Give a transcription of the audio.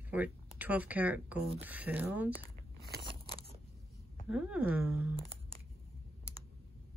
For 12 karat gold filled. Oh.